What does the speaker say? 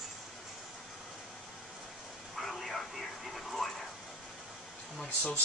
I'm like so.